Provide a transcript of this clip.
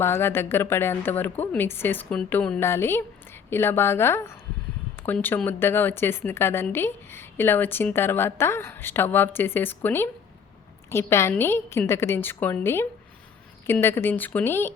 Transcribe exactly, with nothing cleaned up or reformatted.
బాగా దగ్గర పడేంత వరకు మిక్స్ చేసుకుంటూ ఉండాలి. ఇలా బాగా కొంచెం ముద్దగా వచ్చేసింది కదండి. ఇలా వచ్చిన తర్వాత స్టవ్ ఆఫ్ చేసేసుకుని ఈ ప్యాన్ని కిందకి దించుకోండి. కిందకి దించుకుని.